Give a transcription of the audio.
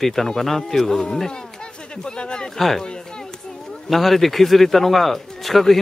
ていたのかなっていうことでね。はい。流れで削れたのが近く。